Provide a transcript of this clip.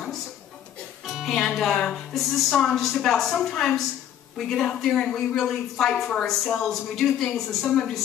And this is a song just about sometimes we get out there and we really fight for ourselves and we do things, and sometimes you